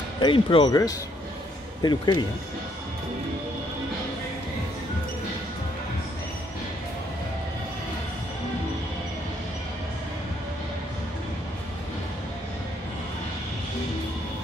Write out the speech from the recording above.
È in progress, peluccheria.